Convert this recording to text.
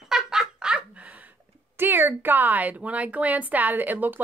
Dear God, when I glanced at it, it looked